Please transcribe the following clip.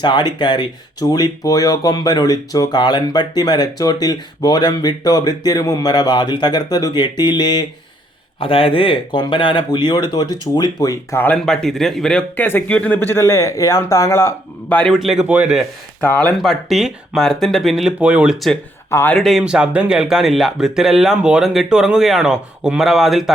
ചാടിക്കയറി. ചൂളിപ്പോയോ കൊമ്പനൊളിച്ചോ കാളൻ പട്ടി മരച്ചോട്ടിൽ, ബോധം വിട്ടോ ഭൃത്യരുമുമ്മറ വാതിൽ തകർത്തതു കേട്ടില്ലേ. അതായത് കൊമ്പനാന പുലിയോട് തോറ്റ് ചൂളിപ്പോയി. കാളൻ പട്ടി, ഇതിന് ഇവരെയൊക്കെ സെക്യൂരിറ്റി നിപ്പിച്ചിട്ടല്ലേ ഏഴാം താങ്കള ഭാര്യ വീട്ടിലേക്ക് പോയത്. കാളൻ പട്ടി മരത്തിന്റെ പിന്നിൽ പോയി ഒളിച്ച്. ആരുടെയും ശബ്ദം കേൾക്കാനില്ല. ഭൃത്യരെല്ലാം ബോധം കെട്ടുറങ്ങുകയാണോ? ഉമ്മറവാതിൽ.